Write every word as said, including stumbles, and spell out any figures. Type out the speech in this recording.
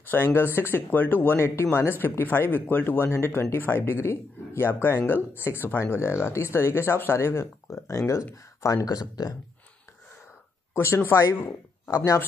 So angle six equal to one eighty minus fifty five equal to one hundred twenty five degree, ये आपका angle six find हो जाएगा। तो इस तरीके से आप सारे एंगल फाइंड कर सकते हैं। क्वेश्चन फाइव अपने आप।